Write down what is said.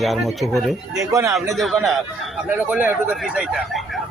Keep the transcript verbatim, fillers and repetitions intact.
যার মতো করে। দেখবো না, আপনি দেখবো না, আপনারা করলে একটু তো পিছাইতা।